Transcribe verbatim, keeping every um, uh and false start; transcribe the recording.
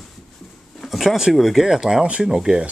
I'm trying to see where the gas line. I don't see no gas.